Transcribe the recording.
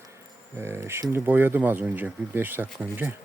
Şimdi boyadım az önce, bir 5 dakika önce.